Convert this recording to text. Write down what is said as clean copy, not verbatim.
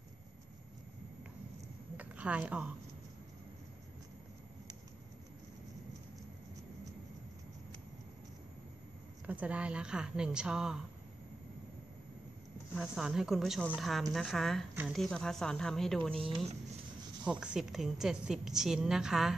ก็คลายออก ก็จะได้แล้วค่ะ1ช่อ ประภัสสรให้คุณผู้ชมทำนะคะ เหมือนที่ประภัสสรทำให้ดูนี้ 60-70 ชิ้นนะคะ